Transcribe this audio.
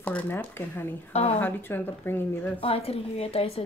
For a napkin, honey. How did you end up bringing me this? Oh, I couldn't hear you. I thought you said.